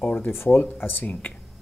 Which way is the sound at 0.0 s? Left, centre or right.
Left.